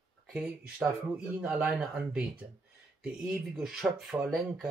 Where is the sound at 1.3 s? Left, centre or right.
Centre.